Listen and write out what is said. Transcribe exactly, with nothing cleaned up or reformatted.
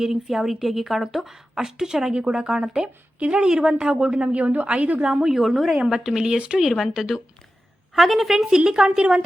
Earrings ಯಾವ ರೀತಿಯಾಗಿ ಕಾಣುತ್ತೋ ಅಷ್ಟು ಚೆನ್ನಾಗಿ ಕೂಡ ಕಾಣುತ್ತೆ. ಇದರಲ್ಲಿ ಇರುವಂತಹ ಗೋಲ್ಡ್ ನಮಗೆ ಒಂದು ಐದು ಗ್ರಾಮು ಏಳ್ನೂರ ಎಂಬತ್ತು ಮಿಲಿಯಷ್ಟು ಇರುವಂಥದ್ದು. ಹಾಗೆಯೇ ಫ್ರೆಂಡ್ಸ್, ಇಲ್ಲಿ ಕಾಣ್ತಿರುವಂತಹ.